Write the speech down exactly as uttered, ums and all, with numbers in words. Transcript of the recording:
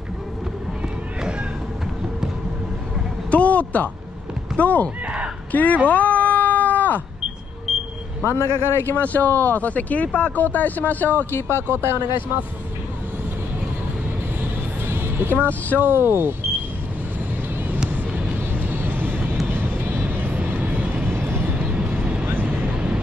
通った。ドンキーパー、真ん中から行きましょう。そしてキーパー交代しましょう。キーパー交代お願いします。行きましょう。